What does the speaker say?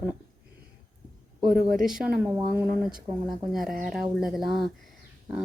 ஒரு வருஷம் நம்ம வாங்கினோன்னு வச்சுக்கோங்களேன், கொஞ்சம் ரேராக உள்ளதெல்லாம்.